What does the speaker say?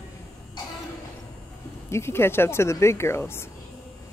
You can catch up to the big girls.